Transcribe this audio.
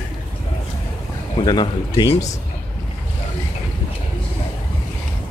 وده نهر التيمز.